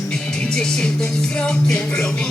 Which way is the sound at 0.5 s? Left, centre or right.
Centre.